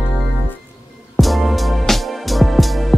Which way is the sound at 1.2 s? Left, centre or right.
Centre.